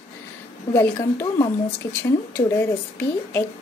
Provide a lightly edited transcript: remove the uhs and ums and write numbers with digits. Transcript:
Welcome to Mammu's Kitchen. Today recipe egg.